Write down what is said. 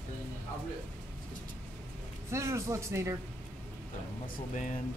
Scissors looks neater. The muscle band.